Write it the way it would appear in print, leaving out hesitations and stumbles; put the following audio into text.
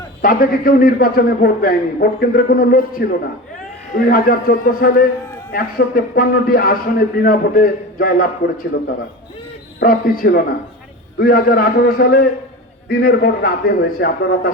তাদেরকে কেউ নির্বাচনে ভোট দেয়নি, ভোট কেন্দ্রে কোনো লোক ছিল না। 2014 সালে 153টি আসনে বিনা ভোটে জয়লাভ করেছিল তারা, প্রার্থী ছিল না। 2018 সালে দিনের ভোট রাতে হয়েছে, আপনারা তা।